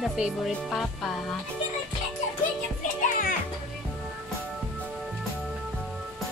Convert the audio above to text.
The favorite papa.